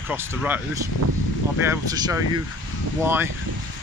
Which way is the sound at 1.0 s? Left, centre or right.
Right.